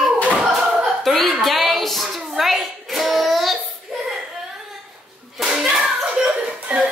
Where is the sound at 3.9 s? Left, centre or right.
Centre.